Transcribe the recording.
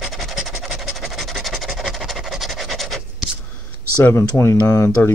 7, 29, 31.